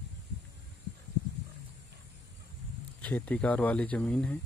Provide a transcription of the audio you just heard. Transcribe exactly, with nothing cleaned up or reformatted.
खेती कार वाली ज़मीन है।